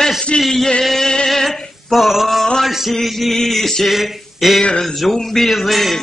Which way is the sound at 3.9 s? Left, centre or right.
Centre.